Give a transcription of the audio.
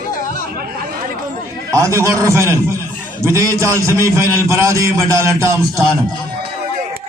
ആദ്യ quarter final വിജയിച്ചാൽ semi final, പരാജയപ്പെട്ടാൽ എട്ടാം സ്ഥാനം.